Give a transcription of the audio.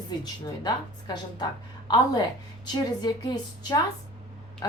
Фізичної, да, скажімо так. Але через якийсь час.